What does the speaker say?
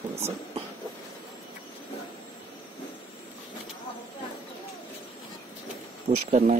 थोड़ा सा पुश करना।